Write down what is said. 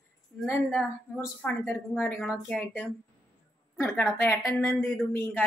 ഇന്നെന്താ കുറച്ച് പണിത്തിരക്കും കാര്യങ്ങളൊക്കെ ആയിട്ട് നടക്കണം. അപ്പോൾ ഏട്ടൻ ഇന്ന് എന്ത് ചെയ്തു, മീൻകാരൻ.